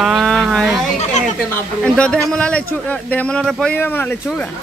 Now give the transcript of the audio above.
Ay, qué gente más bruta. Entonces dejemos la lechuga, dejemos los repollos y vemos la lechuga.